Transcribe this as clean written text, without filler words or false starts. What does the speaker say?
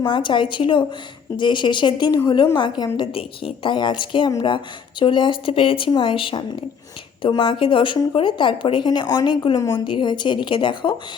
মা চাইছিল যে শেষের দিন হলেও মাকে আমরা দেখি, তাই আজকে আমরা চলে আসতে পেরেছি মায়ের সামনে। তো মাকে দর্শন করে তারপরে এখানে অনেকগুলো মন্দির হয়েছে। এদিকে দেখো।